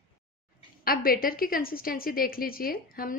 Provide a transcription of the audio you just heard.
अब बैटर की कंसिस्टेंसी देख लीजिए। हमने